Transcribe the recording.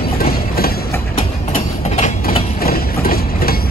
(no speech)